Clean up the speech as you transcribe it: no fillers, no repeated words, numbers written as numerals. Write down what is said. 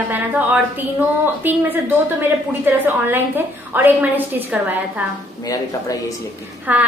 पहना था और तीन में से दो तो मेरे पूरी तरह से ऑनलाइन थे और एक मैंने स्टिच करवाया था। मेरा भी कपड़ा यही सिलेक्ट किया। हाँ।